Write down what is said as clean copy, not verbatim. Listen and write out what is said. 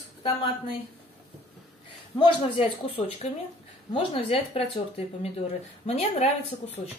в томатный. Можно взять кусочками, можно взять протертые помидоры. Мне нравятся кусочки.